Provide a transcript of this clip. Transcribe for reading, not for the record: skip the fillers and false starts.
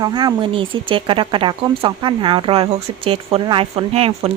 ของเฮามื้อนี้ 17 กรกฎาคม 2567 ฝนหลายฝนแฮงฝน